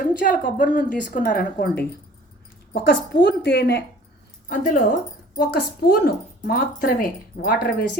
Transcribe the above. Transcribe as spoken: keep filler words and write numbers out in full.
చెంచాల కొబ్బరి నూనె తీసుకున్నారనుకోండి, ఒక స్పూన్ తేనె, అందులో ఒక స్పూను మాత్రమే వాటర్ వేసి.